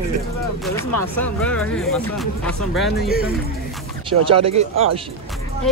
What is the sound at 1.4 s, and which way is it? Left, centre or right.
Speech, centre.